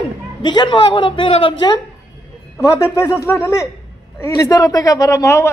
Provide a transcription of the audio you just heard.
Bigyan mo ako ng pera, Ma'am Jen. Mga 10 pesos lang, dali. Ilis na rin ka para mahawa.